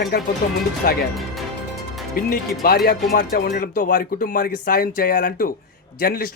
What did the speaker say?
సంకల్పంతో ముందుకు సాగారు. బిన్నీకి భార్య, కుమార్తె ఉండడంతో వారి కుటుంబానికి సాయం చేయాలంటూ జర్నలిస్టులు.